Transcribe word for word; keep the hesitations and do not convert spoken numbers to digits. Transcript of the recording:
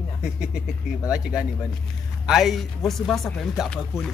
Ba za ki gane ba ne. Ai wasu ba sa fahimta a farko ne.